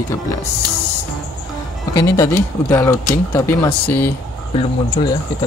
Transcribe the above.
13. Oke, ini tadi udah loading tapi masih belum muncul ya. Kita